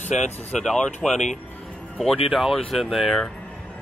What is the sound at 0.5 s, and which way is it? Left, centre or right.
Speech, centre.